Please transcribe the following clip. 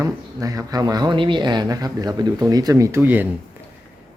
ำนะครับเข้ามาห้องนี้มีแอร์นะครับ เดี๋ยวเราไปดูตรงนี้จะมีตู้เย็น